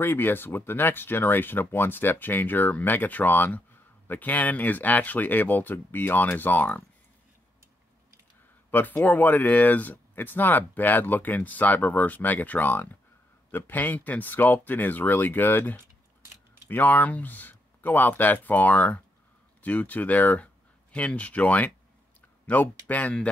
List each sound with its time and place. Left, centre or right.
0.0 s speech: left
8.6 s speech: left